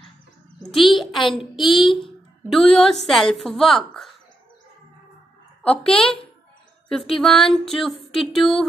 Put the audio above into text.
D and E, do your self work. Okay, 51 to 52,